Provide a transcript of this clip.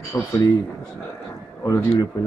Hopefully, all of you.